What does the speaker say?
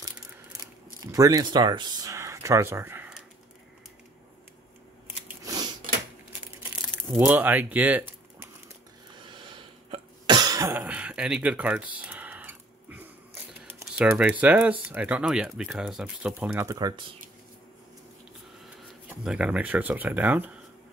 Brilliant Stars, Charizard. Will I get any good cards? Survey says, I don't know yet because I'm still pulling out the cards. I gotta make sure it's upside down.